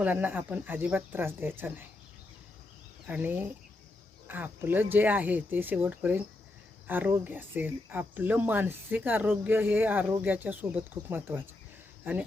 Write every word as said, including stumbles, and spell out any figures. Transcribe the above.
मुलांना आपण अजिबात त्रास द्यायचा नाही. आणि आपलं जे आहे ते शेवटपर्यंत आरोग्य असेल, आपलं मानसिक आरोग्य हे आरोग्याच्या सोबत खूप महत्त्वाचं आहे. आणि.